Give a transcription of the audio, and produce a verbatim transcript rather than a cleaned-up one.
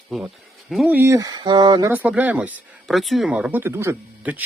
От. Ну і е, не розслабляємось, працюємо, роботи дуже.